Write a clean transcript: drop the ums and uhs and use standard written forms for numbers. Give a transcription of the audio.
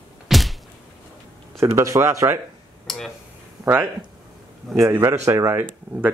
Say the best for last, right? Yeah. Right? Yeah, you better say right.